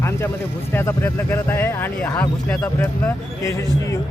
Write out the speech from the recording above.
आमच्यामध्ये घुसण्याचा प्रयत्न करत आहे आणि हा घुसण्याचा प्रयत्न यशस्वी.